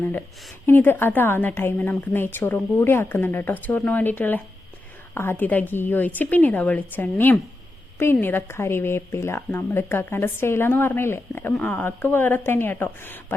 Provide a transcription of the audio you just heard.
ഇനി ഇത് അതാവുന്ന ടൈമിൽ നമുക്ക് നെയ്ച്ചോറും കൂടി ആക്കുന്നുണ്ട് കേട്ടോ. ചോറിന് വേണ്ടിയിട്ടുള്ള ആദ്യത്തെ ഗീ ഒഴിച്ച് പിന്നെ ഇതാ വെളിച്ചെണ്ണയും പിന്നെ ഇതാ കറിവേപ്പില. നമ്മൾ കാക്കാന്റെ സ്റ്റൈലാന്ന് പറഞ്ഞില്ലേ, അന്നേരം ആൾക്ക് വേറെ തന്നെയാ കേട്ടോ.